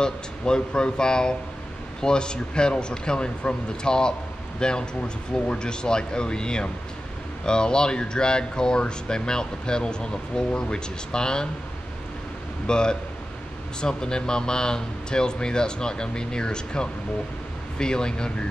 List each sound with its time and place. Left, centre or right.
0.0 s speech: left
12.6 s speech: centre